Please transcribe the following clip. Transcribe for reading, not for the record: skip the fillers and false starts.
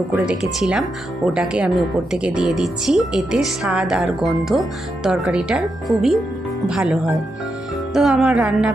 করে রেখেছিলাম, ওটাকে আমি ওপর থেকে দিয়ে দিচ্ছি। এতে স্বাদ আর গন্ধ তরকারিটার খুবই ভালো হয়। তো আমার রান্না।